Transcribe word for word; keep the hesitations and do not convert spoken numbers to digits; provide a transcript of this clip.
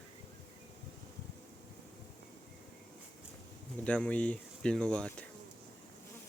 Будемо її пильнувати.